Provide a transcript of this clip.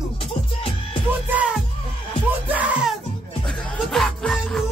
Voetsek! Voetsek! Voetsek! Voetsek!